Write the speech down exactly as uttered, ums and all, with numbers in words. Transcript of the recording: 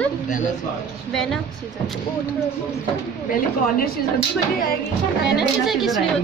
Vena scissor. पहले corneal scissor नहीं बनी आएगी। वेना सीजर किस लिए?